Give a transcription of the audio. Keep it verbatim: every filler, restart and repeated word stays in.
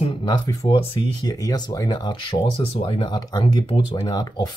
Nach wie vor sehe ich hier eher so eine Art Chance, so eine Art Angebot, so eine Art Offerte.